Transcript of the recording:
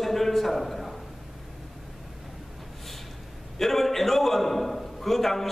세를 살았더라. 여러분, 에녹은 그 당시